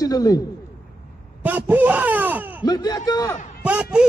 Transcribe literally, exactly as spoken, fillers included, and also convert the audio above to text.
Papua! Merdeka! Papua!